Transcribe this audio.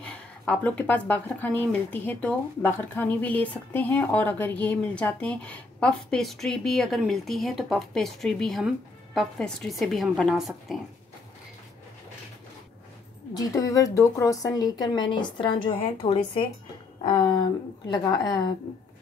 आप लोग के पास बाखरखानी मिलती है तो बाखरखानी भी ले सकते हैं, और अगर ये मिल जाते हैं पफ पेस्ट्री भी अगर मिलती है तो पफ पेस्ट्री से भी हम बना सकते हैं। जी तो व्यूअर्स, दो क्रोसन लेकर मैंने इस तरह जो है थोड़े से लगा।